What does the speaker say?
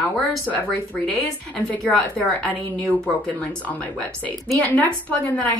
hours, so every 3 days, and figure out if there are any new broken links on my website. The next plugin that I